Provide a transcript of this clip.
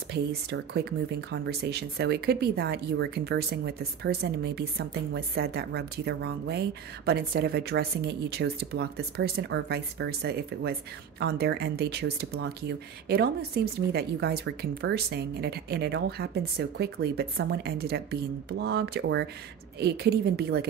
Paced or quick moving conversation. So it could be that you were conversing with this person and maybe something was said that rubbed you the wrong way, but instead of addressing it, you chose to block this person, or vice versa. If it was on their end, they chose to block you. It almost seems to me that you guys were conversing and it all happened so quickly, but someone ended up being blocked, or it could even be like